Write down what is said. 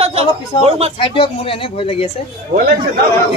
অলপ পিছত চাইড দিয়ক, মোৰ এনে ভয় লাগি আছে। ভয় লাগিছে।